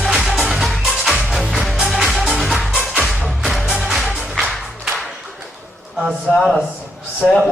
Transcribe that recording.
А зараз все.